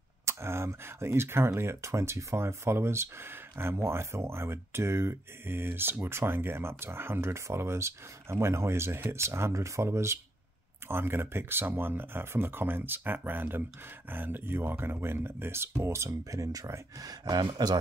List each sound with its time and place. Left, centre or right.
0.2 s speech: right
17.1 s speech: right